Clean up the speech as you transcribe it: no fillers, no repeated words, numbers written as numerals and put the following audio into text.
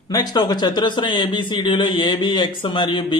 next ఒక చతురస్రం ABCDలో ABX మరియు